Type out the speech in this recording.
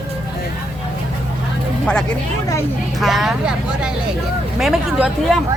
พอละกินค่ะ แม่ไม่กินถั่วเทียม